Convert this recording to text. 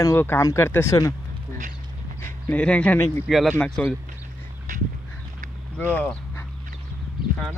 वो काम करते सुनो नहीं रहेगा, नहीं गलत ना सोचो।